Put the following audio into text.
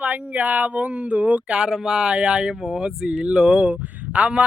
ভাঙ্গা বন্ধু কার মায়ায় মজিল আমার।